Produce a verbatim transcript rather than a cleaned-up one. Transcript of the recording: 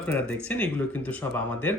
আপনারা দেখছেন এগুলো কিন্তু সব আমাদের।